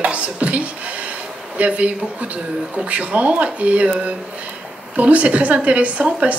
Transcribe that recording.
Ce prix. Il y avait beaucoup de concurrents et pour nous c'est très intéressant parce